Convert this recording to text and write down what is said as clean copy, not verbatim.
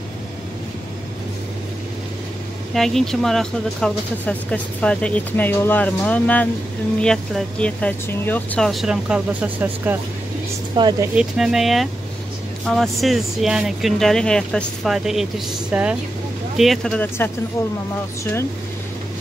Yəqin ki, maraqlıdır, kolbasa səska istifadə etmək olarmı? Mən ümumiyyətlə dieta üçün yox, çalışıram kolbasa səska istifadə etməməyə. Amma siz, yəni gündəlik həyatda istifadə edirsinizsə, dietada da çətin olmamaq üçün.